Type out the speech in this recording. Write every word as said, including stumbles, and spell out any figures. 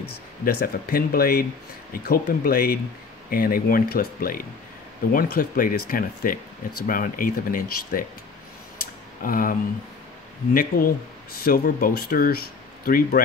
It does have a pin blade, a coping blade, and a Wharncliffe blade. The Wharncliffe blade is kind of thick. It's about an eighth of an inch thick. Um, nickel silver bolsters, three brass.